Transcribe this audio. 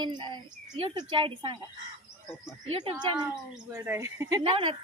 युट्यूबची ID सांगा. YouTube channel. Navnath.